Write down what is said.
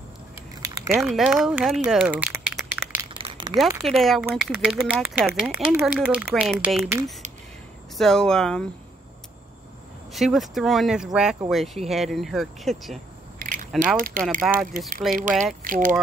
Hello, hello. Yesterday I went to visit my cousin and her little grandbabies. So she was throwing this rack away she had in her kitchen. And I was going to buy a display rack for